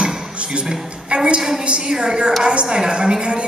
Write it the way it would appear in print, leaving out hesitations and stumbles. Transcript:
Excuse me? Every time you see her, your eyes light up. I mean, how do you